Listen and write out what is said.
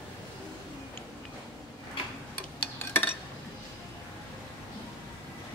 (no speech)